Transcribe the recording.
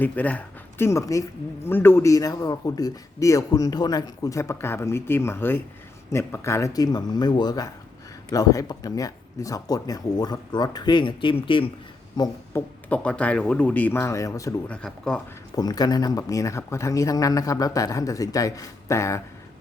คลิปไปได้ จิ้มแบบนี้มันดูดีนะครับเวลาคุณถือเดี๋ยวคุณโทษนะคุณใช้ปากกาแบบนี้จิ้มอ่ะเฮ้ยเนี่ยปากกาแล้วจิ้มอ่ะมันไม่ work อ่ะ เราใช้ปากกาเนี้ยดินสอกดเนี่ยโห Rotring จิ้มจิ้มมองปุ๊บตกใจเลยโหดูดีมากเลยนะวัสดุนะครับ ก็ผมก็แนะนำแบบนี้นะครับ ก็ทั้งนี้ทั้งนั้นนะครับ แล้วแต่ท่านตัดสินใจแต่